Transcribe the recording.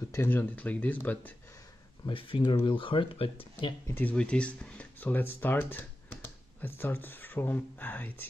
To tangent it like this, but my finger will hurt, but yeah, it is what it is. So let's start. Let's start from it's